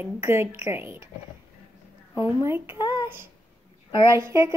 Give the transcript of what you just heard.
A good grade. Oh my gosh. All right, here goes.